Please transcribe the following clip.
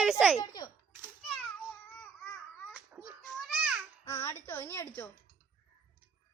മിസ്സായി. അടിച്ചോ. ആ, അടിച്ചോ, ഇനി അടിച്ചോ.